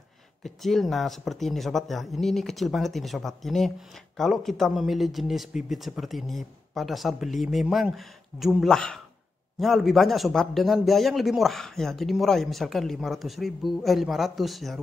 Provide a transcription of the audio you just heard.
Kecil, nah seperti ini sobat ya. Ini kecil banget ini sobat. Ini kalau kita memilih jenis bibit seperti ini pada saat beli memang jumlahnya lebih banyak sobat dengan biaya yang lebih murah ya. Jadi murah ya, misalkan 500.000 500 ya.